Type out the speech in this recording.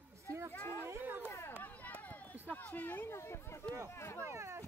Is het hier nog 2-1? Is het nog 2-1 of? Ja.